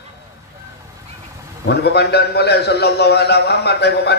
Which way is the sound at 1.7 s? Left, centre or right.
Left.